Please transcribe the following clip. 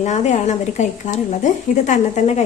അല്ലാതെയാണ് അവർ കഴിക്കാറുള്ളത്. ഇത് തന്നെ തന്നെ.